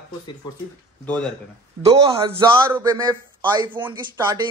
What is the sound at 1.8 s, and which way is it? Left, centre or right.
Speech, centre.